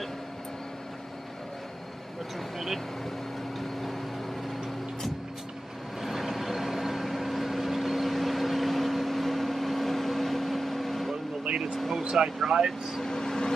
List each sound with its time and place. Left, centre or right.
5.9 s vehicle: centre
12.0 s speech: right
12.4 s speech: centre
13.0 s speech: left